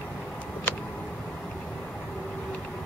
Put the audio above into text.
(no speech)